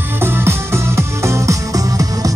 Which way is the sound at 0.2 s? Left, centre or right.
Right.